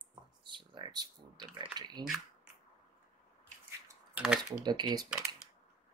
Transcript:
So let's put the battery in. Let's put the case back in.